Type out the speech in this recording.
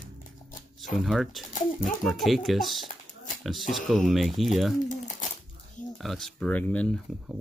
Swinhart, Nick Markakis, Francisco Mejia, Alex Bregman,